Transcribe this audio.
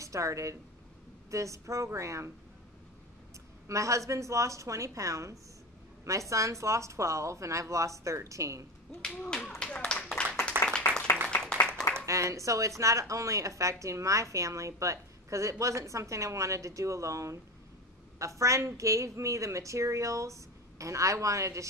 Started this program, my husband's lost 20 pounds, my son's lost 12, and I've lost 13. And so it's not only affecting my family, but because it wasn't something I wanted to do alone. A friend gave me the materials, and I wanted to